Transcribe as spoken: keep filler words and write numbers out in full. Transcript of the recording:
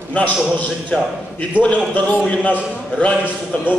Нашого життя. І доля обдаровує нас радістю та добром.